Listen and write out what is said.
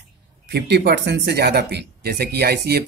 50% से ज़्यादा पिन, जैसे कि ICA।